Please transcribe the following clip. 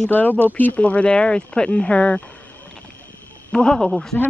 Little Bo Peep over there is putting her, whoa,